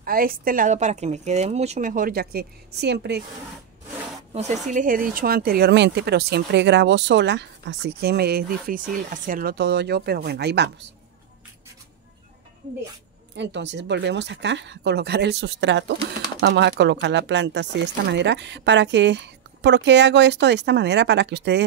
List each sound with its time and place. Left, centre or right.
0.0 s speech: right
4.3 s speech: right
13.4 s speech: right